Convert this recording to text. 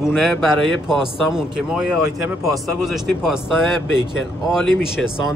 برای پاستامون که ما یه آیتم پاستا گذاشتیم، پاستا بیکن عالی می‌شه.